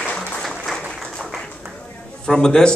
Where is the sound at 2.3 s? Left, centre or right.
Centre.